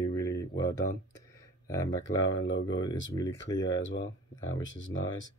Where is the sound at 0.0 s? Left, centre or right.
Centre.